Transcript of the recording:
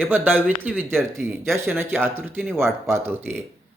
हे पहा, दहावीतले विद्यार्थी ज्या क्षणाची आतुरतेने वाट पाहत होते.